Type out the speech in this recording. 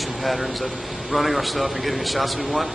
Patterns of running our stuff and getting the shots we want.